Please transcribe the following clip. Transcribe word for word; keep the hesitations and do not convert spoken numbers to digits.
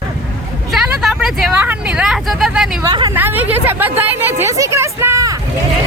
ચાલો તો આપણે જે વાહનની રાહ જોતા હતા ની વાહન આવી ગયું છે. બધાયને જય શ્રી કૃષ્ણ.